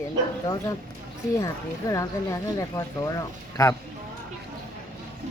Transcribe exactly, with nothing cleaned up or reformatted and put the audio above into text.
สองสามสี่ห้าปีคือหลังแต่แม่ท่านได้พอโตเนาะ ครับ